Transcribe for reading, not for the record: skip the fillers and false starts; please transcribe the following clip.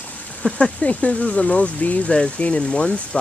I think this is the most bees I've seen in one spot.